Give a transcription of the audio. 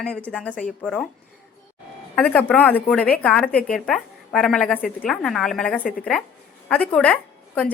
வச்சு தாங்க செய்ய போகிறோம். அதுக்கப்புறம் அது கூடவே காரத்துக்கேற்ப வரமிளகாய் சேர்த்துக்கலாம். நான் 4 மிளகாய் சேர்த்துக்கிறேன். அது கூட கொஞ்சம்.